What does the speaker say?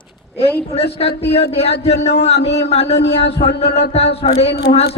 এই পুরস্কারটিও দেওয়ার জন্য আমি মাননীয়া স্বর্ণলতা সরেন মহাশয়।